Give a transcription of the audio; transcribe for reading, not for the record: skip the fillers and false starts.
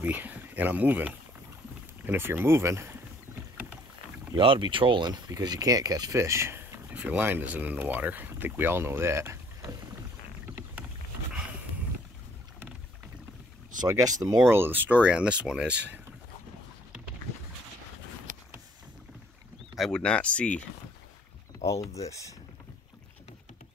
And I'm moving. And if you're moving, you ought to be trolling because you can't catch fish if your line isn't in the water. I think we all know that. So I guess the moral of the story on this one is I would not see all of this.